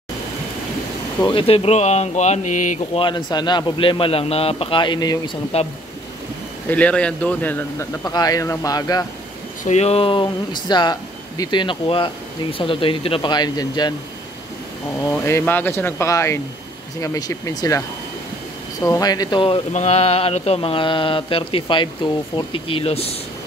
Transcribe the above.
So ito bro, ang kuan, ikukuhanan sana. Ang problema lang, napakain na yung isang tab. Hilera yan doon, napakain na ng maaga. So yung isda, dito yung nakuha. Yung isang tab to, dito napakain dyan. Oo, eh maaga siya nagpakain kasi nga may shipment sila. So ngayon ito, mga ano to, mga 35 to 40 kilos.